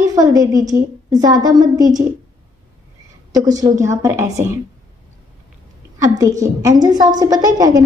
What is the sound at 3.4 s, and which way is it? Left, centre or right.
A woman's voice, centre.